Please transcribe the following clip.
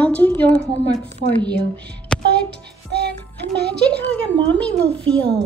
I'll do your homework for you. But then imagine how your mommy will feel.